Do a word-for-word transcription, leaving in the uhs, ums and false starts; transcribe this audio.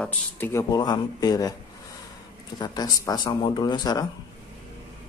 seratus tiga puluh ampere ya. Kita tes pasang modulnya sekarang.